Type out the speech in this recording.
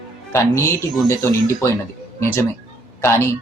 కన్నీటి గుండెతో నిండిపోయినది నిజమే. కానీ.